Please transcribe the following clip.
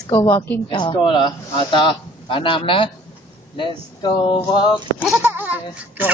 Go walking ต่อ Let's go เหรอเอาต่อขานำนะ Let's go walking, Let's go.